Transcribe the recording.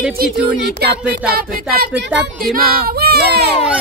Les petits tounits tapent, tapent, tapent, tapent des mains. Ouais.